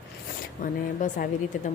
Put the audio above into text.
અને બસ આવી રીતે.